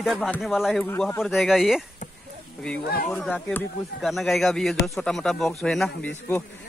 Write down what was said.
इधर भागने वाला है, अभी वहाँ पर जाएगा ये, अभी वहाँ पर जाके भी कुछ गाना गाएगा। अभी ये जो छोटा मोटा बॉक्स है ना, अभी इसको।